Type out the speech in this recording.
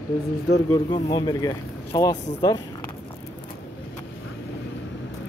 Өзүңүздөр көргөн номерге чаласыздар.